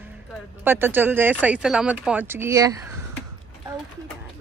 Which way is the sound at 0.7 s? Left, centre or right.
Centre.